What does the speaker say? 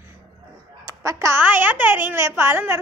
இப்போ காயாக தரீங்களே, பழம் தர.